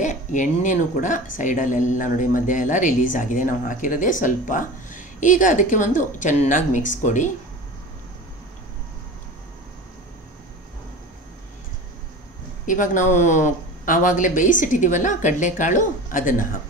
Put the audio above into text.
ಎಣ್ಣೆನೂ ಕೂಡ ಸೈಡಲ್ಲೆಲ್ಲ ನೋಡಿ ಮಧ್ಯೆ ಎಲ್ಲ ರಿಲೀಸ್ ಆಗಿದೆ. ನಾವು ಹಾಕಿರೋದೇ ಸ್ವಲ್ಪ. ಈಗ ಅದಕ್ಕೆ ಒಂದು ಚೆನ್ನಾಗಿ ಮಿಕ್ಸ್ ಕೊಡಿ. ಇವಾಗ ನಾವು ಆವಾಗಲೇ ಬೇಯಿಸಿಟ್ಟಿದ್ದೀವಲ್ಲ ಕಡಲೆಕಾಳು, ಅದನ್ನು ಹಾಕಿ.